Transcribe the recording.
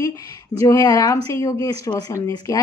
जो है आराम से ही हो गया, स्ट्रॉ से हमने इसके।